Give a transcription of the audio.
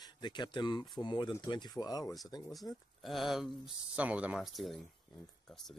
They kept him for more than 24 hours, I think, wasn't it? Some of them are still in custody.